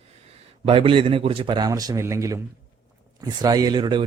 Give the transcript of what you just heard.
ബൈബിളിൽ ഇതിനെക്കുറിച്ച് പരാമർശമില്ലെങ്കിലും ഇസ്രായേല്യരുടെ ഒരു